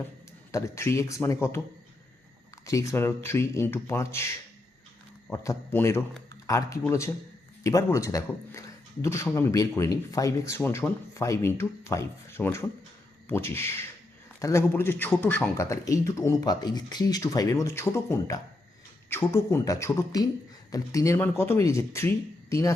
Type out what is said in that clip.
তাহলে 3x মানে কত? 3x মানে হলো 3 ইন্টু 5, অর্থাৎ 15। আর কি বলেছে? এবার বলেছে দেখো, দুটো সংখ্যা আমি বের করে নিই, 5x সমান সমান 5 ইন্টু 5 সমান সমান 25। তাহলে দেখো বলেছে ছোট সংখ্যা, তাহলে এই দুটো অনুপাত, এই যে 3:5 এর মধ্যে ছোট কোনটা? ছোট কোনটা? ছোট 3। তাহলে 3-এর মান কত বেরিয়েছে? 3, 3।